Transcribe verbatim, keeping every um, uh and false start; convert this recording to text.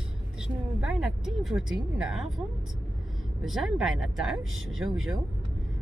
Het is nu bijna tien voor tien in de avond. We zijn bijna thuis, sowieso.